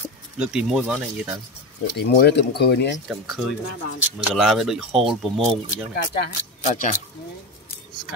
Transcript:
លើកទី1ហ្មងនេះនិយាយទៅ លើកទី1ទើបមិនឃើញនេះ តែមិនឃើញមើលកាឡាវាដូចហូលប្រមងអញ្ចឹង កាចាស់ តាចាស់។